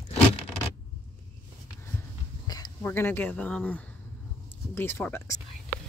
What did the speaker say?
Okay, we're gonna give these 4 books.